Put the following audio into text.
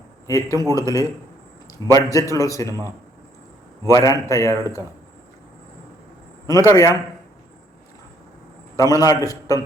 ഏറ്റവും കൂടുതൽ ബഡ്ജറ്റുള്ള സിനിമ വരാൻ തയ്യാറെടുക്കുകയാണ്. നിങ്ങൾക്കറിയാം, തമിഴ്നാട്ടിൽ ഇഷ്ടം.